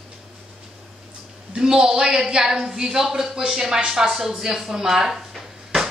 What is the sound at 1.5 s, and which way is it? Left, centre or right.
A woman's voice, centre.